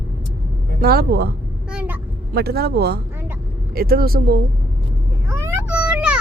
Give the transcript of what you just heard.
നാളെ പോവാ? മറ്റന്നാളെ പോവാ? എത്ര ദിവസം പോവും?